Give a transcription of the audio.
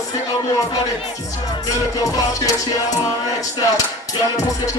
Sit no more money. Me look about bitch, yeah, I want extra. Girl, pussy.